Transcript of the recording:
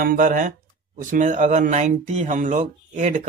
Number है उसमें अगर 90 हम लोग ऐड।